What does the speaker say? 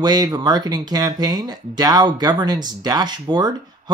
Wave marketing campaign, DAO governance dashboard,